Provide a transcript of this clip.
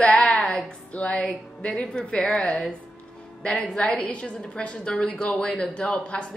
Facts. Like, they didn't prepare us. That anxiety issues and depressions don't really go away in adult, possibly.